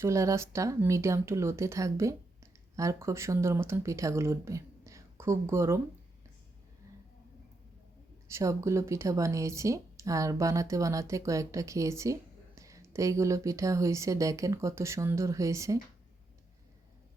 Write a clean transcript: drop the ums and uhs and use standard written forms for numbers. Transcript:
চুলার আঁচটা medium to লোতে থাকবে আর খুব সুন্দর মতন পিঠাগুলো উঠবে। খুব গরম। সবগুলো পিঠা বানিয়েছি আর বানাতে বানাতে কয়েকটা খেয়েছি। তো এইগুলো পিঠা হয়েছে, দেখেন কত সুন্দর হয়েছে।